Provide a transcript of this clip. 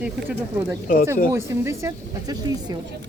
Я хочу допродати. Оце А 80, а це 60.